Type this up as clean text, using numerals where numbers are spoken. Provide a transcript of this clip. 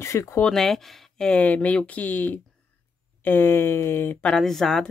Ficou, né, meio que paralisado.